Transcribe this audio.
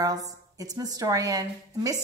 Girls, it's Miss Dorian. Miss.